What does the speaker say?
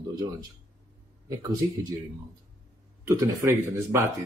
Giorgio. È così che gira il mondo. Tu te ne freghi, te ne sbatti.